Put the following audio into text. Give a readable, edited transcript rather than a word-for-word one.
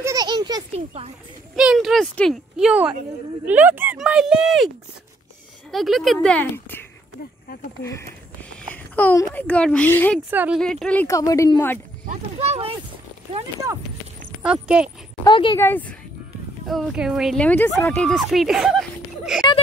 To the interesting part. Interesting. Yo, look at my legs. Like, look at that. Oh my god, my legs are literally covered in mud. That's flowers. Turn it off. Okay. Okay, guys. Okay, wait. Let me just rotate the screen.